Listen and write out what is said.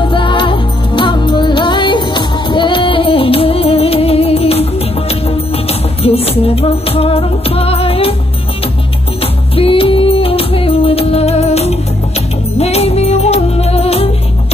That I'm alive, yeah. You set my heart on fire, fill me with love, and made me wanna.